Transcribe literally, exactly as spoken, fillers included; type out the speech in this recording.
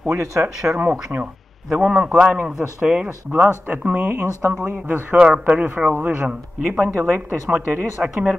Ulica Šermukšnių. The woman climbing the stairs glanced at me instantly with her peripheral vision. Lipanti laiptais moteris akimirką.